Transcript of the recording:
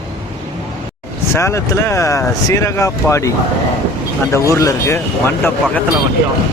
சேலத்தில் சீரகாப்பாடி அந்த ஊரில் இருக்குது. வந்துட்டோம், பக்கத்தில் வந்துட்டோம்.